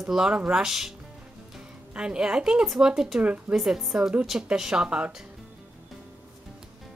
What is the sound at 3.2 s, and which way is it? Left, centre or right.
Speech, right.